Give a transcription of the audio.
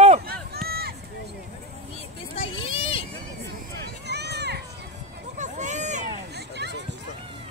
¿Qué está allí?